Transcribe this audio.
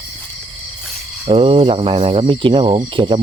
หลังไหนไหนก็ไม่กินนะผมเขียดจะ